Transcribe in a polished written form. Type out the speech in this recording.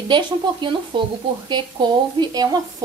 E deixa um pouquinho no fogo, porque couve é uma